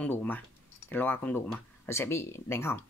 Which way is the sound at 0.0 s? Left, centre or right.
Centre.